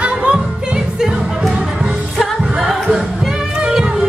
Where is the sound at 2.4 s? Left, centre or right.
Centre.